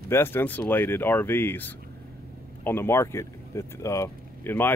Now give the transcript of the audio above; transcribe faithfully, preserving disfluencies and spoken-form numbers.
Best insulated R Vs on the market, that, uh, in my